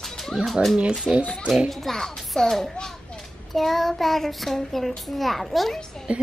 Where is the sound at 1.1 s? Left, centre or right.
Right.